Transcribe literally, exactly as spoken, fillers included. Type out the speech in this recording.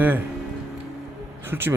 술집에.